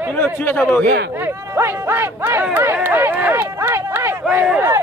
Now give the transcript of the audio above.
Iki lho sapa iki?